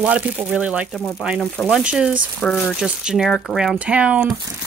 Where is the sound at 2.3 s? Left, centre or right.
Centre.